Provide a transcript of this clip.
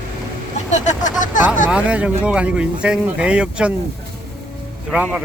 만회 정도가 아니고 인생 대역전 드라마를.